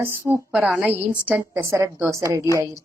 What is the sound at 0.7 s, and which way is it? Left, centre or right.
Speech, centre.